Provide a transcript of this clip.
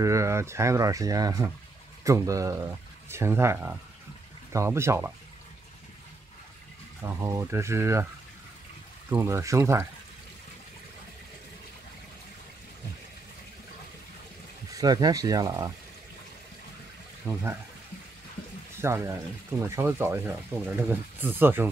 是前一段时间种的芹菜啊，长得不小了。然后这是种的生菜，十来天时间了啊。生菜下面种的稍微早一些，种点这个紫色生。